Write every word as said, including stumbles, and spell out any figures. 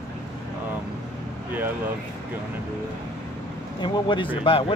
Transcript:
Um, yeah, I love going into the And what, what is it about? What